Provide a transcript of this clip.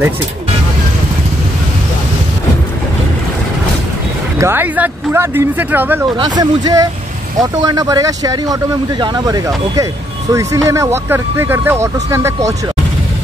Let's see. Guys आज पूरा दिन से ट्रैवल हो रहा है, से मुझे ऑटो करना पड़ेगा, शेयरिंग ऑटो में मुझे जाना पड़ेगा। ओके, सो इसीलिए मैं वॉक करते करते ऑटो स्टैंड तक पहुंच रहा हूँ।